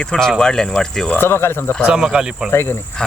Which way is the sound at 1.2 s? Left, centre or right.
Left.